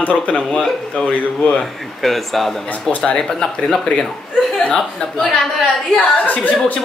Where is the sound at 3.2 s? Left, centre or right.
Centre.